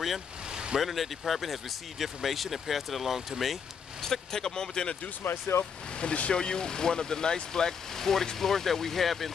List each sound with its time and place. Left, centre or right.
0.5 s vehicle: right
0.7 s speech: centre
4.0 s speech: centre
5.2 s speech: left
5.9 s speech: left; by 9.3 s centre